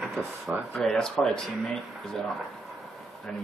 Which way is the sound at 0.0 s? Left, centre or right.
Centre.